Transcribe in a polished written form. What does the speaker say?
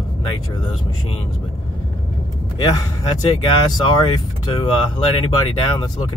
nature of those machines. But yeah, that's it, guys. Sorry to let anybody down that's looking